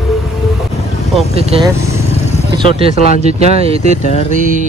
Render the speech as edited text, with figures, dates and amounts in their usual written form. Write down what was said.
Oke guys, episode selanjutnya yaitu dari